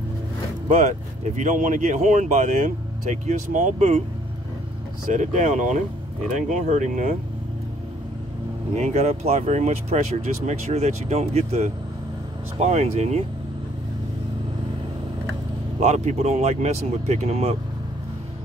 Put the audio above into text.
But if you don't want to get horned by them, take you a small boot, set it down on him. It ain't gonna hurt him none. You ain't got to apply very much pressure. Just make sure that you don't get the spines in you. A lot of people don't like messing with picking them up.